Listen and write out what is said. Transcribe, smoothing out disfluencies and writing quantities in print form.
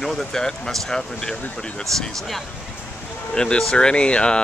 Know that that must happen to everybody that sees it. Yeah. And is there any